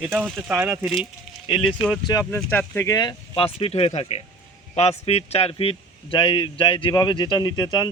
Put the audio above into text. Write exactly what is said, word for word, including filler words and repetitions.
এটা হচ্ছে China three. এই লিচু হচ্ছে আপনার চার থেকে পাঁচ ফিট হয়ে থাকে, পাঁচ ফিট চার ফিট, যাই যাই যেভাবে যেটা নিতে চান।